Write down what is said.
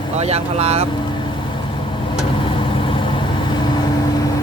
ตอยางพาราครับ